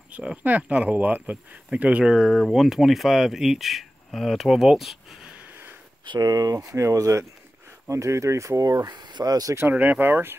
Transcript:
So, yeah, not a whole lot, but I think those are 125 each, 12 volts. So, yeah, was it 1, 2, 3, 4, 5, 600 amp hours?